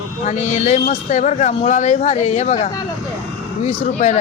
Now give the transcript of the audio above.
आणि लय मस्त आहे बरं का, मुळा लय भारी आहे. हे बघा, 20 रुपयाला.